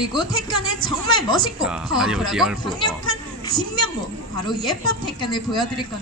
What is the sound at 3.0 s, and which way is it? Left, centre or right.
Speech, right.